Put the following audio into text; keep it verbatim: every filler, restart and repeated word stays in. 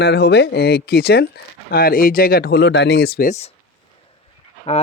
হবে কিচেন, আর এই জায়গাটা হলো ডাইনিং স্পেস। আর।